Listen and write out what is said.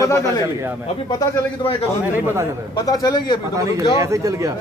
पता चलेगी, अभी पता चलेगी तुम्हारी कल। नहीं पता चलेगा, पता चलेगी अभी तो। नहीं चलेगा, ऐसे ही चल गया।